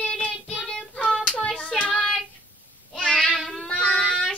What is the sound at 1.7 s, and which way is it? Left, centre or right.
Child singing, left.